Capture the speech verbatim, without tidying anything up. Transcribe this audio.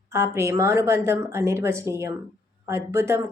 ఆ ప్రేమానుబంధం అనిర్వచనీయం, అద్భుతం.